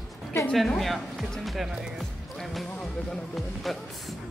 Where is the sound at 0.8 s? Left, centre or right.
Centre.